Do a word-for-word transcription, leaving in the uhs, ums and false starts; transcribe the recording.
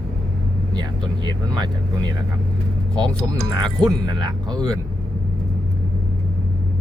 เนี่ยต้นเหตุมันมาจากตรงนี้แหละครับ ของสมน้ำหนาคุณนั่นแหละเขาเอื้น